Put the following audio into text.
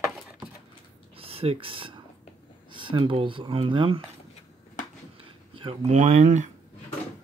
Six symbols on them. Got 1,